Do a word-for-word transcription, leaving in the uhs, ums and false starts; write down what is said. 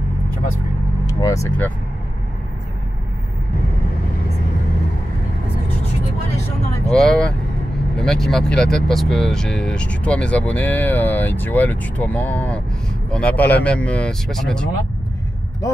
Tu passes plus. Ouais, c'est clair. Parce que tu tutoies les gens dans la vidéo. Ouais, ouais. Le mec, il m'a pris la tête parce que j'ai, je tutoie mes abonnés. Euh, il dit ouais, le tutoiement, on n'a pas la même. Euh, je sais pas s'il m'a dit. Là. Non.